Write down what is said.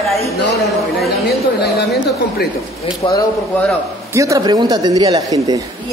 No, el aislamiento es completo, es cuadrado por cuadrado. ¿Qué otra pregunta tendría la gente?